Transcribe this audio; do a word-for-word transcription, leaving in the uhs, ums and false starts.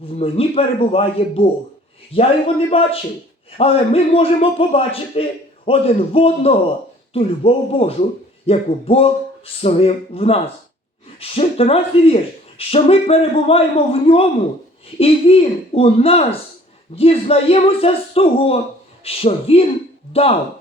В мені перебуває Бог. Я його не бачив, але ми можемо побачити один в одного ту любов Божу, яку Бог вселив в нас. Що, тринадцятий вірш, що ми перебуваємо в ньому, і Він у нас, дізнаємося з того, що Він дав.